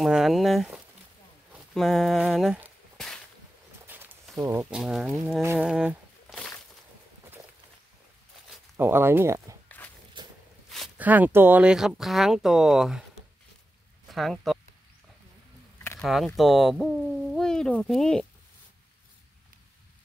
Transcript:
หมานนะ มานะ โชคหมานนะ เอาอะไรเนี่ย ค้างตอเลยครับ ค้างตอ ค้างตอ ค้างตอ บุ้ย ดอกนี้